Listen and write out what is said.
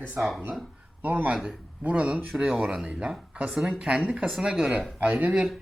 Hesabını normalde buranın şuraya oranıyla, kasının kendi kasına göre ayrı bir